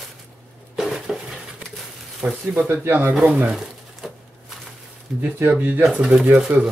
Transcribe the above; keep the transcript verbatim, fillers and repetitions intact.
Спасибо, Татьяна, огромное. Дети объедятся до диатеза.